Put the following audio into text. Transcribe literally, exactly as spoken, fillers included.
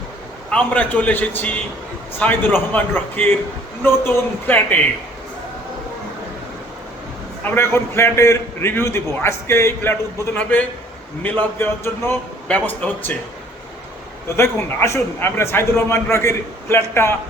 আমরা চলে এসেছি সাইদুর রহমান রকির নতুন ফ্ল্যাটে। আমরা এখন ফ্ল্যাটের রিভিউ দিব। আজকে এই ফ্ল্যাট উদ্বোধন হবে, মিলাদ দেওয়ার জন্য ব্যবস্থা হচ্ছে। তো দেখুন, আসুন আমরা সাইদুর রহমান রকির ফ্ল্যাটটা।